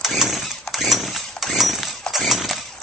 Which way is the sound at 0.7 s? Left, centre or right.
Centre.